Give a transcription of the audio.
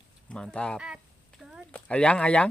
Mantap. Ayang, ayang.